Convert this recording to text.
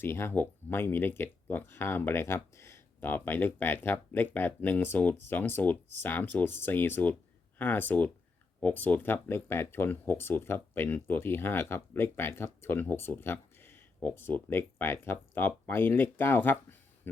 4 5 6 ไม่มีเลข7ก็ข้ามไปเลยครับ ต่อไปเลข8ครับเลข8 1 สูตร 2 สูตร 3 สูตร 4 สูตร 5 สูตร 6 สูตรครับเลข8ชน 6 สูตรครับเป็นตัวที่ 5 ครับเลข8ครับชน 6 สูตรครับ 6 สูตรเลข8ครับต่อไปเลข9ครับ